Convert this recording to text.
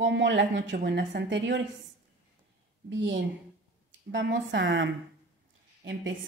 Como las Nochebuenas anteriores. Bien, vamos a empezar.